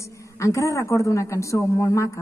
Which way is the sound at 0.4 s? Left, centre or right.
Left.